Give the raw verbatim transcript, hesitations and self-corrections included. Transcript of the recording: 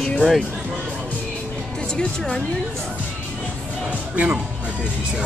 Great. Did you get your onions? In them, I think he said.